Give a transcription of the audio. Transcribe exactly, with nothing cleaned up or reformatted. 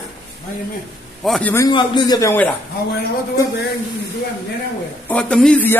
မယမင်း ဟောယမင်းကဦးလေးစီပြန်ဝဲတာ ဟာဝယ်တော့သူကပဲသူကအများနဲ့ဝယ် ဟောသမီးစီ။